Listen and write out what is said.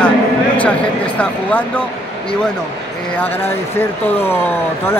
Mucha gente está jugando y bueno, agradecer toda la